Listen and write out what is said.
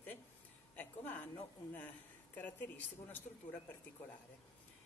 Ecco, ma hanno una caratteristica, una struttura particolare.